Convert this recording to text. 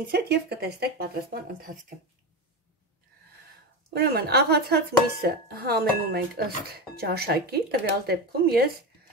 Ինձ հետ և կտեսնեք պատրաստման ընթացքը։ Ուրեմն աղացած միսը համեմում ենք ըստ ճաշակի, տվյալ դեպքում ես